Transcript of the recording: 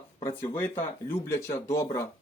Працьовита, любляча, добра.